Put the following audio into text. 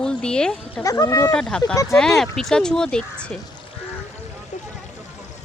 ফুল দিয়ে এটা পুরোটা ঢাকা। হ্যাঁ, পিকাচুও দেখছে।